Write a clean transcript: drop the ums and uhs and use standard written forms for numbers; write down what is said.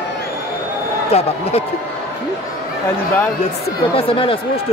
Tabarnak! Hannibal. Il a dit, si tu me fais pas ça mal à soir, je te